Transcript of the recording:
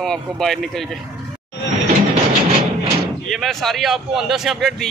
हूँ आपको बाहर निकल के। ये मैं सारी आपको अंदर से अपडेट दी।